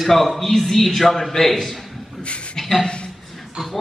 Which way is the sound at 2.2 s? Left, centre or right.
Left.